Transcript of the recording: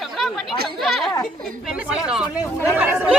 என்ன செய்யணும்?